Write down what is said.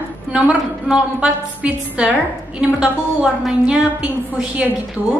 Nomor 04 Speedster. Ini menurut aku warnanya pink fuchsia gitu.